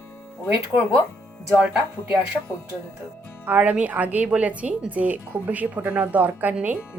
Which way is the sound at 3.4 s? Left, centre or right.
Right.